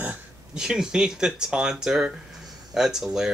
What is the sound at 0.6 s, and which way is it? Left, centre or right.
Speech, centre.